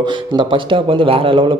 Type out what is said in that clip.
அந்த first half வந்து வேறு லெவலில்.